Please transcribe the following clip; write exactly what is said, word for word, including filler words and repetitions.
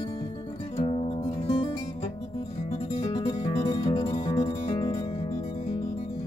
(no speech)